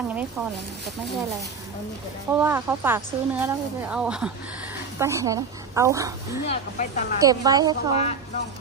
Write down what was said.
ยังไม่พอเลยแต่ไม่ใช่อะไร เพราะว่าเขาฝากซื้อเนื้อแล้วก็ไปเอา ไปอะไรนะเอา เนื้อก็ไปตลาด เก็บไว้ให้เขา เพราะว่าน้อง